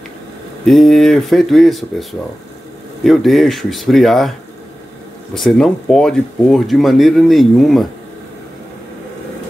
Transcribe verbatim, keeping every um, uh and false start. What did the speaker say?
E feito isso, pessoal, eu deixo esfriar. Você não pode pôr de maneira nenhuma.